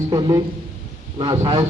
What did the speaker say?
తీసుకెళ్ళి నా సాయ.